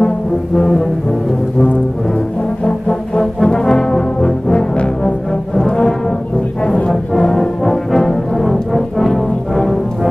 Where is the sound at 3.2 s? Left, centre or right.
Centre.